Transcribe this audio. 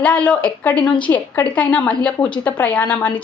జిల్లాలో ఎక్కడి నుంచి ఎక్కడికైనా మహిళకు ఉచిత ప్రయాణం అని.